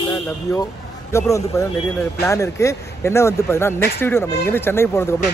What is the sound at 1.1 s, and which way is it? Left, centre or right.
Speech, centre.